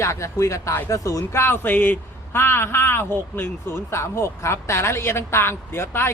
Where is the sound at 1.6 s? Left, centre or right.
Left.